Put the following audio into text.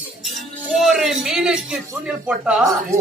ஒரு மீனுக்கு தூண்டில் போட்டா.